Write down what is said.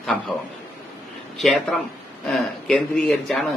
സംഭവങ്ങൾ. ക്ഷേത്രം കേന്ദ്രീകരിച്ചാണ്.